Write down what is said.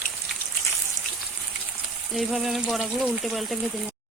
এইভাবে আমি বড়াগুলো উল্টে পাল্টে ভেজে নেব।